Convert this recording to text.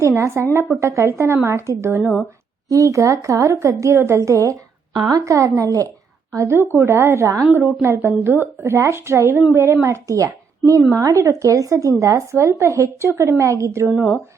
ದಿನ ಸಣ್ಣ ಪುಟ್ಟ ಕಳ್ತನ ಮಾಡ್ತಿದ್ದೋನು ಈಗ ಕಾರು ಕದ್ದಿರೋದಲ್ಲದೆ ಆ ಕಾರ್ನಲ್ಲೇ, ಅದು ಕೂಡ ರಾಂಗ್ ರೂಟ್ನಲ್ಲಿ ಬಂದು ರ್ಯಾಶ್ ಡ್ರೈವಿಂಗ್ ಬೇರೆ ಮಾಡ್ತೀಯ. ನೀನು ಮಾಡಿರೋ ಕೆಲಸದಿಂದ ಸ್ವಲ್ಪ ಹೆಚ್ಚು ಕಡಿಮೆ ಆಗಿದ್ರೂ.